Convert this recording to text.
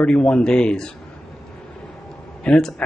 31 days. And it's